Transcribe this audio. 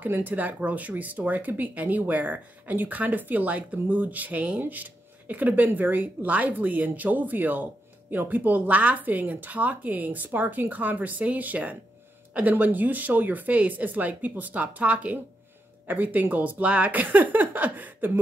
Into that grocery store, it could be anywhere, and you kind of feel like the mood changed. It could have been very lively and jovial, you know, people laughing and talking, sparking conversation. And then when you show your face, it's like people stop talking. Everything goes black. The